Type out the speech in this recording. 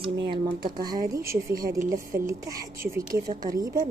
معي المنطقة هذه، شوفي هذه اللفة اللي تحت، شوفي كيف قريبة.